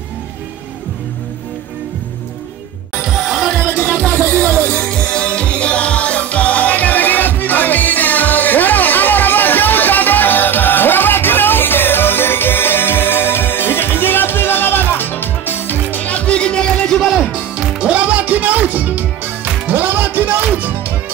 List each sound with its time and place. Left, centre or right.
3.0 s music: centre
4.6 s music: left
17.3 s music: right